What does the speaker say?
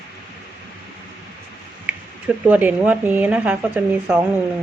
ชุดตัวเด่นงวดนี้นะคะ ก็จะมี2 1 1